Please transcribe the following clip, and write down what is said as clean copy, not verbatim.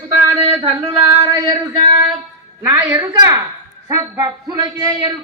తానే తల్లులార ఎరుక, నా ఎరుక సద్భక్తులకే ఎరుక.